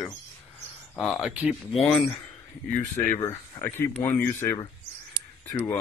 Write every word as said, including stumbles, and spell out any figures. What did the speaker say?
Uh, I keep one U-Saver. I keep one U-Saver to uh,